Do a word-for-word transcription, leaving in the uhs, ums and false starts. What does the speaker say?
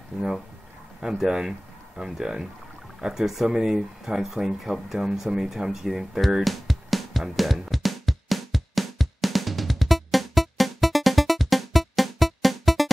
You know, I'm done. I'm done. After so many times playing Kelpdom, so many times getting third, I'm done.